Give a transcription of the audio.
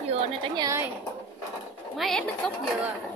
Dừa nè cả nhà ơi, máy ép nước cốt dừa.